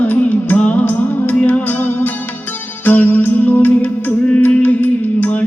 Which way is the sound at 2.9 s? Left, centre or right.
Left.